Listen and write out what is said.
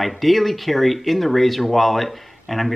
My daily carry in the Razor wallet, and I'm